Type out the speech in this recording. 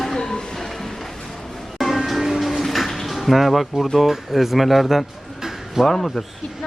Ne bak, burada o ezmelerden var mıdır?